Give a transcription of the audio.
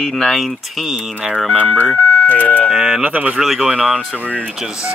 19, I remember. Yeah. And nothing was really going on, so we were just